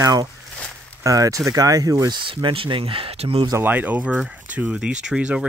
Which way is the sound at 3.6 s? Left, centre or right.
Right.